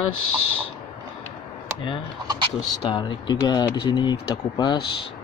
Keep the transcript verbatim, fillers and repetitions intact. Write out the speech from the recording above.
Ya, terus tarik juga di sini kita kupas.